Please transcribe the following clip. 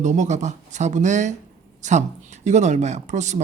넘어가 봐. 4분의 3. 이건 얼마야? 플러스.